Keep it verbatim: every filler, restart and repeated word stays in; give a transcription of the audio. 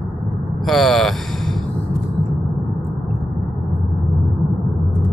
Uh.